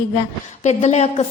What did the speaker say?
పెద్దల యొక్క.